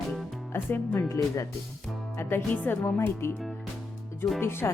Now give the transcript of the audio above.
असे म्हटले जाते. आता ही सर्व माहिती ज्योतिषशास्त्र.